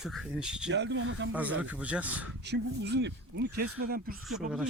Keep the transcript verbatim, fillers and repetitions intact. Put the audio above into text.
İniş için Geldim ama tam buraya hazırlık geldim. yapacağız. Şimdi bu uzun ip. Bunu kesmeden pürsük Şuradan yapabilir.